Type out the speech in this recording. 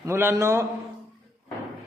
मुलांनो.